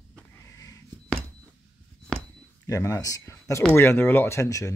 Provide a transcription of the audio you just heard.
Yeah, I mean, that's already under a lot of tension.